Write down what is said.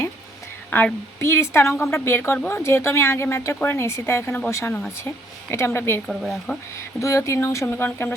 আর বির স্থানাঙ্ক আমরা বের করব, যেহেতু আমি আগে ম্যাথটা করে নিয়েছি তাই এখানে বসানো আছে, এটা আমরা বের করব। দেখো 2 ও 3 নং সমীকরণকে আমরা